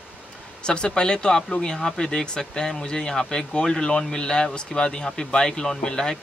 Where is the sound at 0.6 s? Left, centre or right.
Left.